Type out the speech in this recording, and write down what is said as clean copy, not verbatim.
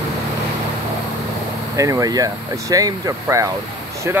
Anyway, yeah, ashamed or proud? Should